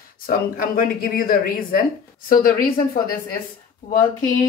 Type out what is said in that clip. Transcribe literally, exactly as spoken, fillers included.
So I'm, I'm going to give you the reason. So the reason for this is working.